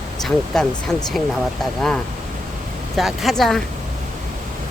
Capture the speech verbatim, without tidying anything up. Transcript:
잠깐 산책 나왔다가, 자, 가자.